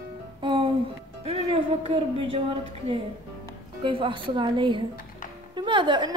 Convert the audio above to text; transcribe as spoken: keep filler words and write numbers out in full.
أوه، إنني أفكر بجوهرة كلير، كيف أحصل عليها؟ لماذا؟